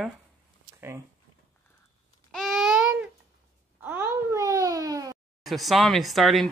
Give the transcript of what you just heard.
Okay. And orange. So Psalm is starting.